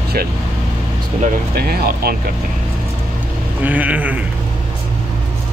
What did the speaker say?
चलिए इसको लगाते हैं और ऑन करते हैं।